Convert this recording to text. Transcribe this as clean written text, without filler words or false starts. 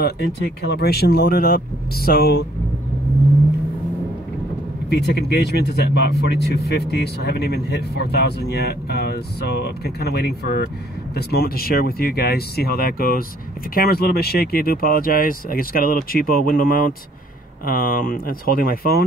Intake calibration loaded up, so VTEC engagement is at about 4250, so I haven't even hit 4,000 yet. So I've been kind of waiting for this moment to share with you guys, see how that goes. If the camera's a little bit shaky, I do apologize. I just got a little cheapo window mount. It's holding my phone.